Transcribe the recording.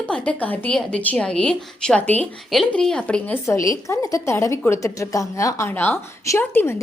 பார்த்த கார்த்தி அதிர்ச்சியாகி ஸ்வாதி எழுந்திரி அப்படின்னு சொல்லி கன்னத்தை தடவி கொடுத்துட்டு இருக்காங்க. ஆனா ஸ்வாதி வந்து